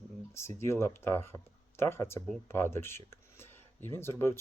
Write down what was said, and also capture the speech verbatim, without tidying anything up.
сиділа птаха. Птаха — це був падальщик. І він зробив.